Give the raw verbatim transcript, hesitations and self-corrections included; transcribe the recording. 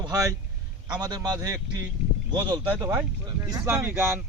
ভাই আমাদের মাঝে একটি গজল, তাই তো ভাই, ইসলামী গান।